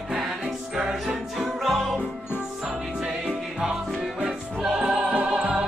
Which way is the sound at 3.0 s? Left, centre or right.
Centre.